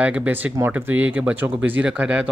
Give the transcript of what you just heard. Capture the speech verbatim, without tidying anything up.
कि basic motive तो ये है कि बच्चों को बिज़ी रखा जाए। तो।